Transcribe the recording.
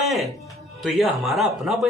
है, तो यह हमारा अपना।